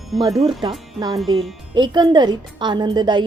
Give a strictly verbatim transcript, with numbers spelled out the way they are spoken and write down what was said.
मधुरता नांदेल. एकंदरीत आनंददायी.